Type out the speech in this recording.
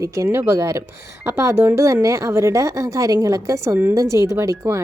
തന്നെ ഉപകാരം. അപ്പോൾ അതുകൊണ്ട് തന്നെ അവരുടെ കാര്യങ്ങളൊക്കെ സ്വന്തം ചെയ്ത് പഠിക്കുവാണ്.